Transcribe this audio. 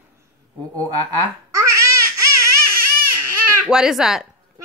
Ooh, ooh, ah, ah. What is that?